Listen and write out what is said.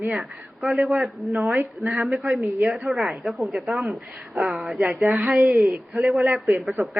เนี่ยก็เรียกว่าน้อยนะคะไม่ค่อยมีเยอะเท่าไหร่ก็คงจะต้อง อยากจะให้เขาเรียกว่าแลกเปลี่ยนประสบการณ์